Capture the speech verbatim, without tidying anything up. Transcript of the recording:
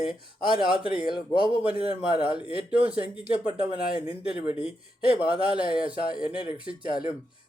ആ രാത്രിയിൽ ഗോപവനിതന്മാരാൽ ഏറ്റവും ശങ്കിക്കപ്പെട്ടവനായ നിന്തിരുവടി, ഹേ വാതാലയേശ, എന്നെ രക്ഷിച്ചാലും.